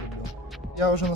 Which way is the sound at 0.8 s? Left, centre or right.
Left.